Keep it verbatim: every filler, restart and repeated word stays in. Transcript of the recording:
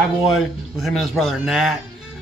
Boy with him and his brother Nat.